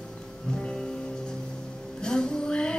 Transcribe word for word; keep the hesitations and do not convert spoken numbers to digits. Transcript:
Go away.